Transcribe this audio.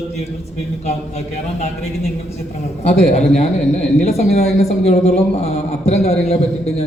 Theatre സ്ക്രീനിൽ കയറാൻ ആഗ്രഹിക്കുന്ന ഇങ്ങനത്തെ ചിത്രങ്ങൾ. അതെ, അല്ല, ഞാൻ എന്നിലെ സംവിധായകനെ സംബന്ധിച്ചിടത്തോളം അത്തരം കാര്യങ്ങളെ പറ്റിയിട്ട് ഞാൻ.